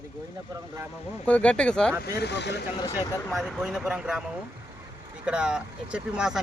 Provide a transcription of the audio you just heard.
ఇది గోవిందపురం గ్రామము. కొద్దిగా గట్టిగా సార్. నా పేరు గోకిల చంద్రశేఖర్, మాది గోవిందపురం గ్రామము. ఇక్కడ హెచ్పి మాస్.